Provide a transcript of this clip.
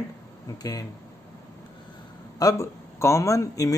Gain. अब common.